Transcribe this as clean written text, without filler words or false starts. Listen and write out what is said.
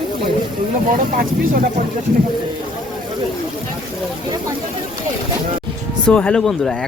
এগুলো বড় 5 পিস, ওটা 50 টাকা। সো হ্যালো বন্ধুরা।